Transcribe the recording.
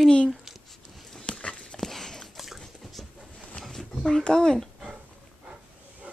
Morning. Where are you going?